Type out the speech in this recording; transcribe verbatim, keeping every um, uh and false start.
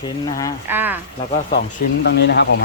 ชิ้นนะฮะ อ่า แล้วก็สองชิ้นตรงนี้นะครับผม